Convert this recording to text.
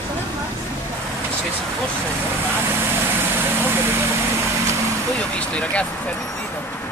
Se si fosse normale, non lo vedevo più. Poi ho visto i ragazzi fermi qui.